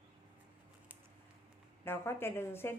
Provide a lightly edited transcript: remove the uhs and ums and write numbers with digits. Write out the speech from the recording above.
เราก็จะดึงเส้น